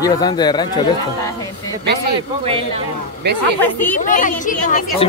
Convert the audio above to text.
Aquí bastante de rancho de esto. Bessie. Bessie. Ah, pues sí, Sí.